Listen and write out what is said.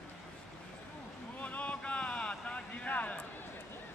Tu noga, tak jest.